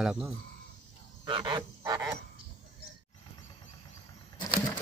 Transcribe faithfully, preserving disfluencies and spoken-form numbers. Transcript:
Malamang.